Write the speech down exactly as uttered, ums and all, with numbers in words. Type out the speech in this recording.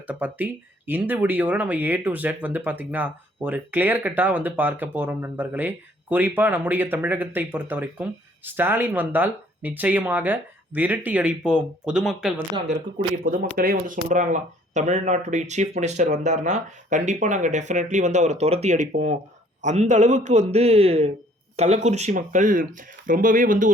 பற்றி இந்த வீடியோவில் நம்ம A to Z வந்து பார்த்திங்கன்னா ஒரு கிளியர் கட்டாக வந்து பார்க்க போகிறோம் நண்பர்களே. குறிப்பாக நம்முடைய தமிழகத்தை பொறுத்த வரைக்கும் ஸ்டாலின் வந்தால் நிச்சயமாக விரட்டி அடிப்போம். பொதுமக்கள் வந்து அங்கே இருக்கக்கூடிய பொதுமக்களே வந்து சொல்கிறாங்களாம், தமிழ்நாட்டுடைய சீஃப் மினிஸ்டர் வந்தார்னா கண்டிப்பாக நாங்கள் டெஃபினெட்லி வந்து அவரை துரத்தி அடிப்போம். அந்த அளவுக்கு வந்து கள்ளக்குறிச்சி மக்கள் ரொம்பவே வந்து.